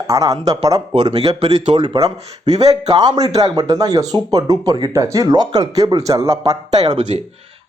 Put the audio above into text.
ஆனால் அந்த படம் ஒரு மிகப்பெரிய தோல்வி படம். விவேக் காமெடி ட்ராக் மட்டும்தான் இங்கே super duper hit ஆச்சு. லோக்கல் கேபிள் சேனலில் பட்டை கிளம்புச்சு.